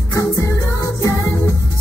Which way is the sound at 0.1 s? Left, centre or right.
Left.